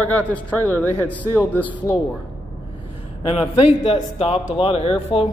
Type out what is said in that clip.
I got this trailer, they had sealed this floor. And I think that stopped a lot of airflow.